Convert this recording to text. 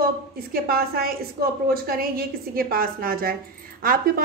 इसके पास आए, इसको अप्रोच करें, ये किसी के पास ना जाए। आपके पास।